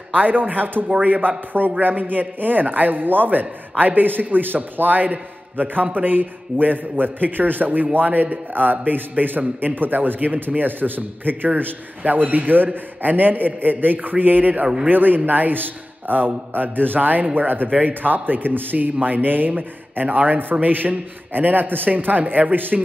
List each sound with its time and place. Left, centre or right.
0.1 s a man's voice: right